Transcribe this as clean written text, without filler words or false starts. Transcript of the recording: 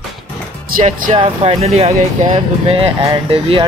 चाचा फाइनली आ गए कैब में and we are.